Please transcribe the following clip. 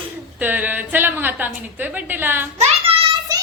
तर चला मग, आता आम्ही निघतोय बड्डेला.